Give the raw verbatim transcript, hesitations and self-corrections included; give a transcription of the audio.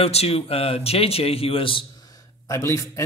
To uh, J J, he was, I believe,